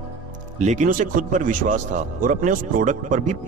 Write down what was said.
लेकिन उसे खुद पर विश्वास था और अपने उस प्रोडक्ट पर भी।